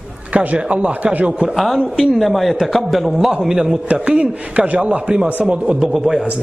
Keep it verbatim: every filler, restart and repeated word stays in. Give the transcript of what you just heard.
Kaže Allah kaže u Kur'anu innama yataqabbalu Allahu minal muttaqin, kaže Allah prima samo od, od bogobojaznih.